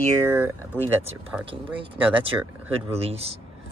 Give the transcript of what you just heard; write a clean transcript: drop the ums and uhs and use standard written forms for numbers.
Here, I believe that's your parking brake. No, that's your hood release.